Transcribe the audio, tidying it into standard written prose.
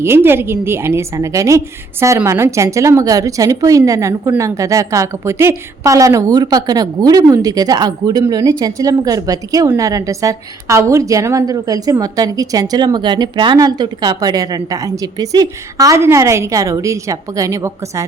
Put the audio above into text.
ఏం జరిగింది అనేసి అనగానే, సార్ మనం చెంచలమ్మ గారు చనిపోయిందని అనుకున్నాం కదా, కాకపోతే పలానా ఊరు పక్కన గూడెం ఉంది కదా, ఆ గూడెంలోనే చెంచలమ్మ గారు బతికే ఉన్నారంట సార్. ఆ ఊరు జనమందరూ కలిసి మొత్తానికి చెంచలమ్మ గారిని ప్రాణాలతోటి కాపాడారంట అని చెప్పేసి ఆదినారాయణకి ఆ రౌడీలు చెప్పగానే ఒక్కసారి.